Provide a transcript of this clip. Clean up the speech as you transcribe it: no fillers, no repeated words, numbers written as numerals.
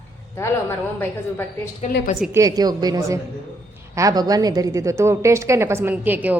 તો હાલો, અમારો ઓમભાઈ ખજૂર પાક ટેસ્ટ કરી લે, પછી કે કેવો બન્યો છે. હા, ભગવાનને ધરી દીધો. તો ટેસ્ટ કરીને પછી મને કે કેવો.